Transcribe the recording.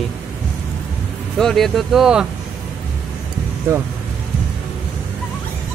Tuh dia tuh. Tuh.